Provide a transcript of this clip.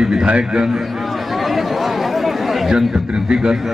विधायकगण, जनप्रतिनिधिगण।